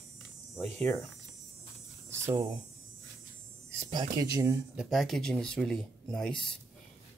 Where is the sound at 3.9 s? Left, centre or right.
Centre.